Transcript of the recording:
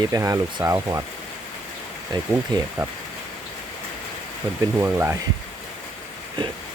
ไปหาลูกสาวฮอด ในกรุงเทพครับ เพิ่นเป็นห่วงหลาย